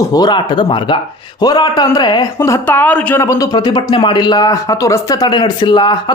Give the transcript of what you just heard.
ಹೋರಾಟದ ಮಾರ್ಗ. ಹೋರಾಟ ಅಂದ್ರೆ ಒಂದು ಹತ್ತಾರು ಜನ ಬಂದು ಪ್ರತಿಭಟನೆ ಮಾಡಿಲ್ಲ ಅಥವಾ ರಸ್ತೆ ತಡೆ ನಡೆಸಿಲ್ಲ.